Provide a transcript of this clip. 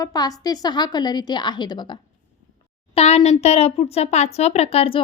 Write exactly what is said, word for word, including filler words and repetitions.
पाच ते सहा कलर इथे आहेत बघा. त्यानंतर पुढचा पाचवा प्रकार जो.